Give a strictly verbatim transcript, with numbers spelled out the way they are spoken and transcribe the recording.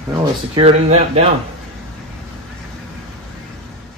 Now we'll secure it in that down.